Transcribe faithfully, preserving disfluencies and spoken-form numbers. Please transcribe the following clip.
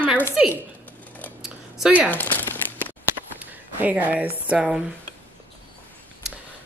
My receipt. So yeah. Hey guys, so.